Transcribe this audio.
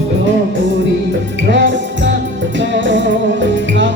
কৰি ৰক্তাক্ত।